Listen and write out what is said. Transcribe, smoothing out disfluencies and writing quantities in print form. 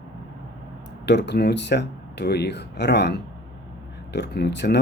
Торкнуться твоїх ран, торкнуться.